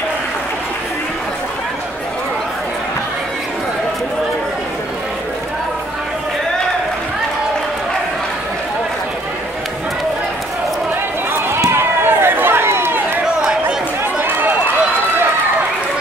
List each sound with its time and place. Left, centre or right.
11.7 s run: right
13.2 s chatter: centre
14.2 s run: right